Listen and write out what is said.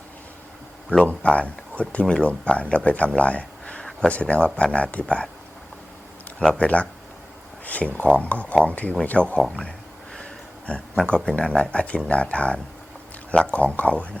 ลมปราณคนที่มีลมปราณเราไปทำลาย ก็แสดงว่าปาณาติบาต เราไปลัก สิ่งของของที่มีเจ้าของเนี่ย มันก็เป็นอทินนาทาน ลักของเขา